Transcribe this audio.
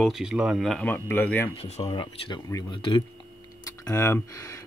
Voltage line that, I might blow the amplifier up, which I don't really want to do.